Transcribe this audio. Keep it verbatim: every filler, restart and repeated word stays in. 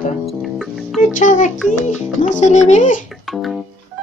Echa de aquí, no se le ve.